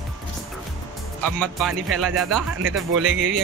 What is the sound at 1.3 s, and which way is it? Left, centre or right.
Speech, centre.